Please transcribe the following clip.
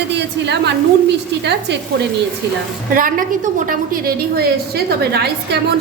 দিয়েছিলাম আর নুন মিষ্টিটা চেক করে নিয়েছিলাম। রান্না কিন্তু মোটামুটি রেডি হয়ে এসছে, তবে রাইস কেমন